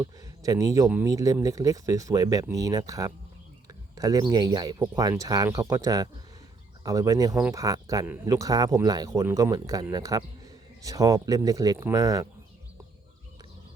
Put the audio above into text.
จะนิยมมีดเล่มเล็กๆ สวยๆแบบนี้นะครับ ถ้าเล่มใหญ่ๆ พวกควานช้างเขาก็จะ เอาไปไว้ในห้องพระกัน ลูกค้าผมหลายคนก็เหมือนกันนะครับ ชอบเล่มเล็กๆมาก